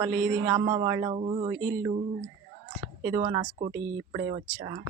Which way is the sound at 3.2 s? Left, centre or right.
Centre.